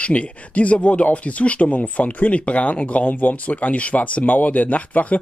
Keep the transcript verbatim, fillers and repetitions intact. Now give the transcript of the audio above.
Schnee. Dieser wurde auf die Zustimmung von König Bran und Grauenwurm zurück an die Schwarze Mauer der Nachtwache.